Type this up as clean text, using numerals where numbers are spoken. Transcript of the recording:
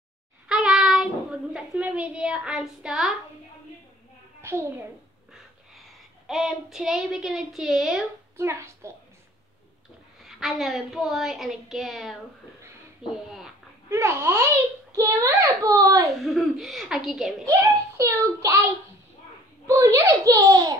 Hi guys, welcome back to my video. I'm Star Payden. Today we're gonna do gymnastics. I know a boy and a girl. Yeah. No, girl and a boy. I keep getting mixed. You're so gay. Boy and a girl.